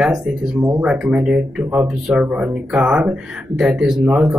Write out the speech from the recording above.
It is more recommended to observe a niqab that is not